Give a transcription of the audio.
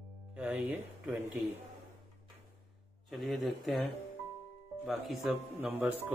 क्या है ये? 20। चलिए देखते हैं बाकी सब नंबर्स को।